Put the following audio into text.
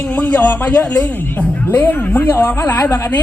มึงอย่าออกมาเยอะลิง ลิงมึงอย่าออกมาหลายบักอันนี้